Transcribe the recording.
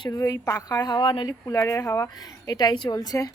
শুধু এই পাখার হাওয়া নইলে কুলারের হাওয়া, এটাই চলছে।